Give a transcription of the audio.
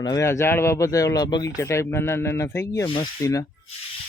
પણ હવે આ ઝાડવા બધા ઓલા બગીચા ટાઈપના નાના નાના થઈ ગયા મસ્તીના.